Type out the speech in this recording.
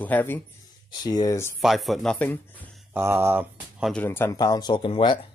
Heavy. She is 5 foot nothing, 110 pounds, soaking wet.